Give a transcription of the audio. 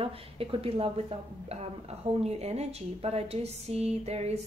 It could be love with a whole new energy, but I do see there is